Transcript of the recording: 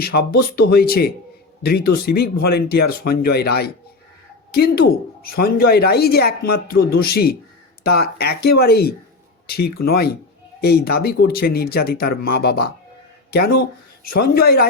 সাব্যস্ত হয়েছে ধৃত সিভিক ভলেন্টিয়ার সঞ্জয় রায়। কিন্তু সঞ্জয় রায়ই যে একমাত্র দোষী তা একেবারেই ঠিক নয়, এই দাবি করছে নির্যাতিতার মা বাবা। কেন সঞ্জয় রায়?